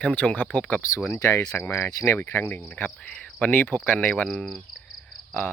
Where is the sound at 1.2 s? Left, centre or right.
Left.